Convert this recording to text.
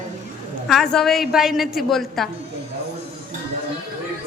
આજ હવે એ ભાઈ નથી બોલતા.